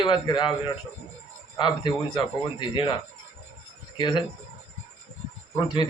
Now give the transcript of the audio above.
વાત કરે. આ વિરાટ સ્વરૂપ, આભથી ઊંચા, પવનથી ઝીણા કે છે, પૃથ્વી.